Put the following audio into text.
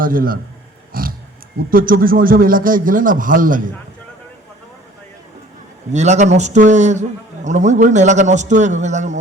জেলার উত্তর 24 পরগনা সব এলাকায় গেলে না ভাল লাগে, যে এলাকা নষ্ট হয়ে গেছে। আমরা মনে করি না এলাকা নষ্ট হয়ে গেছে, এলাকা।